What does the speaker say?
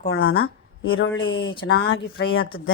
ಕೊಳ್ಳೋಣ. ಈರುಳ್ಳಿ ಚೆನ್ನಾಗಿ ಫ್ರೈ ಆಗ್ತದೆ.